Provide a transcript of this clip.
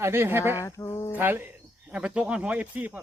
อันนี้ให้ไป สาธุ ขายให้ไปตกหัว FC พอ